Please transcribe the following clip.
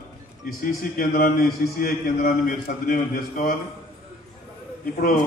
ఈ సీసీ కేంద్రాన్ని, సిసిఐ కేంద్రాన్ని మీరు సద్వినియోగం చేసుకోవాలి. ఇప్పుడు.